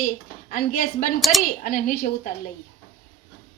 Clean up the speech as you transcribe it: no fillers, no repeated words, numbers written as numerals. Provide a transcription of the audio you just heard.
અને ગેસ બંધ કરી અને નીચે ઉતારી લઈએ.